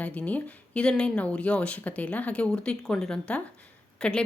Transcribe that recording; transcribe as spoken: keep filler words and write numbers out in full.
ಇದ್ದೀನಿ. ಇದನ್ನೇ ನಾವು ಹುರಿಯೋ ಅವಶ್ಯಕತೆ ಇಲ್ಲ. ಹಾಗೆ ಹುರಿದಿಟ್ಕೊಂಡಿರೋಂಥ ಕಡಲೆ.